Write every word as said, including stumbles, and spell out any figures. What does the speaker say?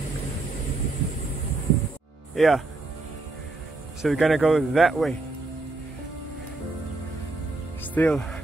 Yeah. So we're gonna go that way. Still.